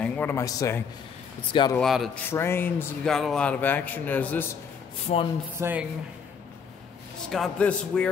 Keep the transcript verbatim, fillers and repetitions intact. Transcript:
What am I saying? It's got a lot of trains, it's got a lot of action. There's this fun thing. It's got this weird.